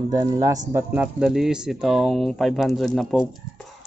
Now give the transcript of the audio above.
And then last but not the least, itong 500 na Pope.